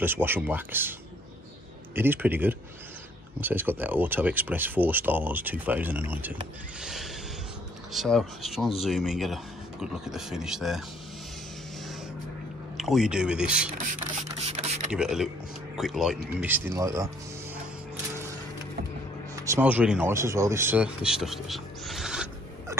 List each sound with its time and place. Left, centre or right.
0.0 s speech: centre
2.0 s speech: centre
12.7 s speech: centre
14.4 s mechanisms: centre
14.9 s speech: centre
19.4 s speech: centre